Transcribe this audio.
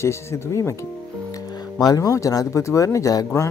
විශේෂ සිදුවීමකි. මාලිමාව ජනාධිපතිවරණ ජයග්‍රහණය.